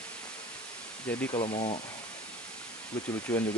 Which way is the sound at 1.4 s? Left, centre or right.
Left.